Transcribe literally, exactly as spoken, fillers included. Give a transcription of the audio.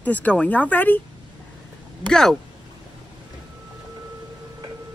This going. Y'all ready? Go.